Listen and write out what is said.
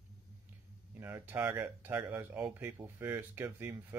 You know, target those old people first, give them food.